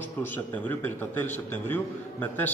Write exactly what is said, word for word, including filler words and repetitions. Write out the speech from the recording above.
Του Σεπτεμβρίου, περί τα τέλη Σεπτεμβρίου, με